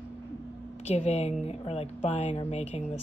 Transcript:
giving or like buying or making the